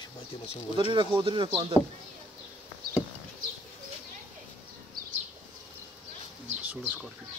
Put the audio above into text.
उधर ही रखो, उधर ही रखो अंदर। 16 square feet.